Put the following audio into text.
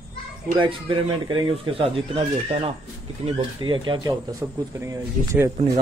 पूरा एक्सपेरिमेंट करेंगे उसके साथ, जितना भी होता है ना, कितनी भगती है, क्या क्या होता है, सब कुछ करेंगे। जिसे अपनी।